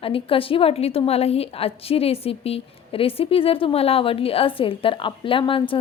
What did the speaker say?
आणि कशी वाटली तुम्हाला ही आजची रेसिपी? रेसिपी जर तुम्हाला आवडली असेल तर आपल्या माणसां.